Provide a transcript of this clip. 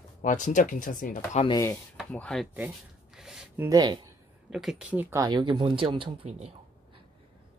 와, 진짜 괜찮습니다. 밤에 뭐 할 때. 근데 이렇게 키니까 여기 먼지 엄청 보이네요.